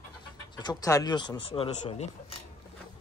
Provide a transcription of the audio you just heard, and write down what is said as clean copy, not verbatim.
Çok terliyorsunuz, öyle söyleyeyim.